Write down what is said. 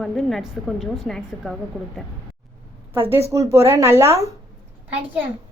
வந்து நட்ஸு கொஞ்சம் ஸ்நாக்ஸுக்காக கொடுத்தேன். First day school போகிறேன், நல்லா படிக்கணும்.